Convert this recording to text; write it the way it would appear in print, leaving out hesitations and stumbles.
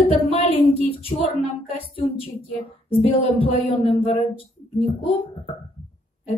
Этот маленький в черном костюмчике с белым плаенным воротником.